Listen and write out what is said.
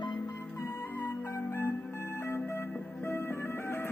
(no speech)